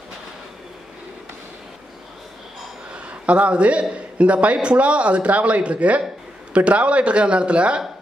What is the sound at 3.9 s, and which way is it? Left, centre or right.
A man's voice, right.